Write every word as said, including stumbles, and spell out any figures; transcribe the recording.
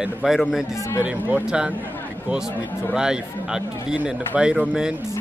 Environment is very important because we thrive a clean environment.